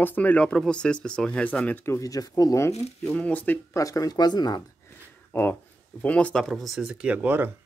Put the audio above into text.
Mostro melhor para vocês, pessoal, o enraizamento, que o vídeo já ficou longo e eu não mostrei praticamente quase nada. Ó, eu vou mostrar para vocês aqui agora.